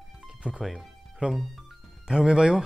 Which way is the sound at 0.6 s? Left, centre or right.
Centre.